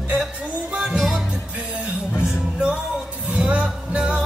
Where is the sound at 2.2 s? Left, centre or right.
Centre.